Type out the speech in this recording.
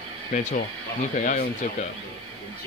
没错，你可能要用这个。